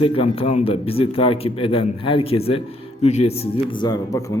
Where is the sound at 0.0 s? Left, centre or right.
Left.